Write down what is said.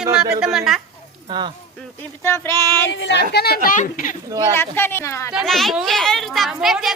మా పెద్దమ్మంట. తినిపిస్తున్నాం friends. Like చేయండి, subscribe.